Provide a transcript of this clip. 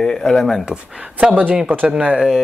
elementów. Co będzie mi potrzebne?